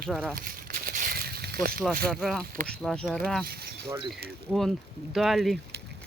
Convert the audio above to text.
Жара. Пошла жара, пошла жара. Далі буде. Он далі.